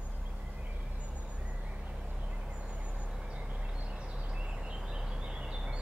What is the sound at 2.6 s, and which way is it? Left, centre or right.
Vehicle, right.